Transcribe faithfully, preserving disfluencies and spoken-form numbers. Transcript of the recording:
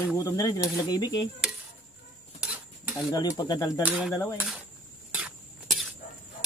Yung gutom na rin, hindi na sila kaibig eh. Tanggal yung pagkadaldal nilang dalawa eh.